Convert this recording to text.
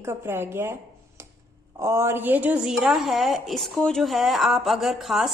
Cup रह गया है। और ये जो ज़ीरा है इसको जो है आप अगर खा